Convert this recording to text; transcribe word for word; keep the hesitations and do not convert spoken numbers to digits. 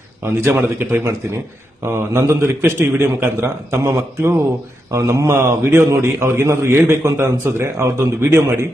ಆ, ನಿಜ ಮಾಡೋದಕ್ಕೆ ಟ್ರೈ ಮಾಡ್ತೀನಿ. ಆ, ನಂದೊಂದು ರಿಕ್ವೆಸ್ಟ್ ಈ ವಿಡಿಯೋ ಮುಖಾಂತರ, ತಮ್ಮ ಮಕ್ಕಳು ನಮ್ಮ ವಿಡಿಯೋ ನೋಡಿ ಅವ್ರಿಗೇನಾದ್ರೂ ಹೇಳ್ಬೇಕು ಅಂತ ಅನ್ಸಿದ್ರೆ ಅವ್ರದ್ದೊಂದು ವಿಡಿಯೋ ಮಾಡಿ.